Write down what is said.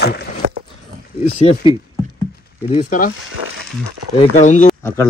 ఈ సేఫ్టీ ఇది తీసుకురా. ఇక్కడ ఉంది అక్కడ.